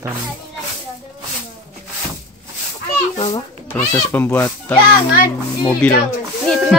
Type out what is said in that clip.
Proses pembuatan mobil.